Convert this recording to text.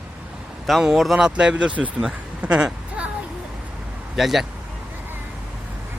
Tamam, oradan atlayabilirsin üstüme. Hayır. Gel gel.